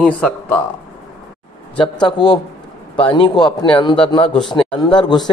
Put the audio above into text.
सकता जब तक वो पानी को अपने अंदर ना घुसने अंदर घुसे।